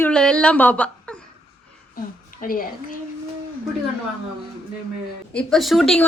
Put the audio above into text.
உள்ளதெல்லாம் பாப்பா. அப்படியா இருக்கு. இப்போ ஷூட்டிங்.